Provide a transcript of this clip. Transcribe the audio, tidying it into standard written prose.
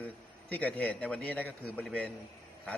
ที่เกิดเหตุในวันนี้นะก็คือบริเวณขา